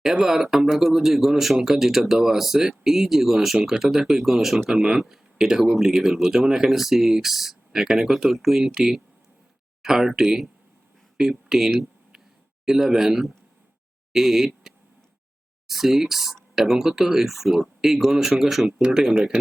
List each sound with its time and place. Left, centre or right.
0.0 s speech: centre